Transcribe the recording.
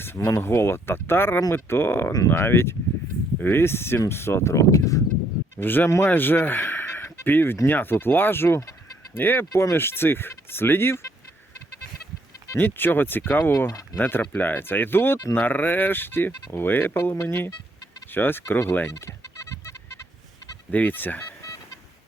Монголо-татарами, то навіть 800 років. Вже майже півдня тут лажу, і поміж цих слідів нічого цікавого не трапляється. І тут нарешті випало мені щось кругленьке. Дивіться.